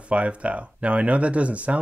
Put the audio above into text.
5 thou. Now I know that doesn't sound